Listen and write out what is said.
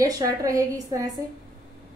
ये शर्ट रहेगी इस तरह से।